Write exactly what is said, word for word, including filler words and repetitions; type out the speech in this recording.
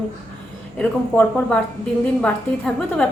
এরকম পরপর দিন দিন বাড়তেই থাকবে। তো।